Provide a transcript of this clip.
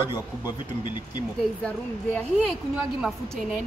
Wakubwa vitu mbilikimo. There is a room there. Hii haikunywagi mafuta inaenda.